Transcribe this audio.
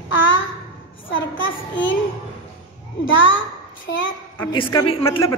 A circus in the fair. अब इसका भी मतलब।